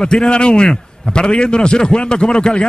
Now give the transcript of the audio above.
Tiene Danubio. Está perdiendo 1-0 jugando como local.